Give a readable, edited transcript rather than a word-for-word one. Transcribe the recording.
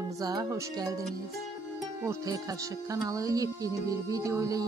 Kanalımıza hoş geldiniz. Ortaya Karışık kanalı yepyeni bir video ile.